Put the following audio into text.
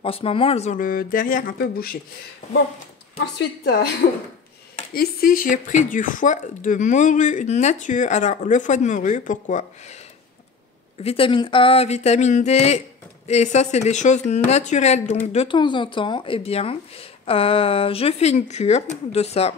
En ce moment, elles ont le derrière un peu bouché. Bon, ensuite, ici, j'ai pris du foie de morue nature. Alors, le foie de morue, pourquoi? Vitamine A, vitamine D, et ça, c'est les choses naturelles. Donc, de temps en temps, eh bien, je fais une cure de ça.